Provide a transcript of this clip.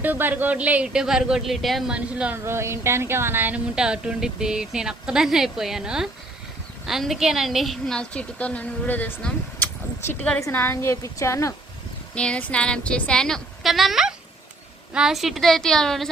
ఇటు బరగోడ్లే, ఇటు బరగోడ్లు, ఇటే మనుషులు ఉండరు. ఇంటానికే మా నాయనమ్మ ఉంటే అటు ఉండిద్ది, ఇటు నేను ఒక్కదాన్ని అయిపోయాను. అందుకేనండి నా చిట్టుతో నేను వీడియో తీస్తున్నాం. చిట్టుగాడికి స్నానం చేయించాను, నేను స్నానం చేశాను కదమ్మా. నా చిట్టుతో అయితే.